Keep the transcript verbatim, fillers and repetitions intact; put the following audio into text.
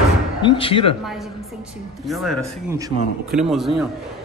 Mentira! Mais de vinte centímetros. Galera, é o seguinte, mano. O cremosinho, ó.